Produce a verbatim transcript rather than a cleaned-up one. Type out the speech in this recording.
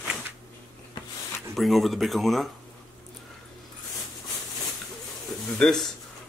Bring over the Big Kahuna. This.